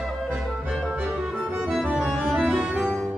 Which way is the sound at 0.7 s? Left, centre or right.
Centre.